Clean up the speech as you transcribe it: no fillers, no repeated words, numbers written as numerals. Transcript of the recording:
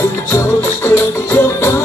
Coşturan.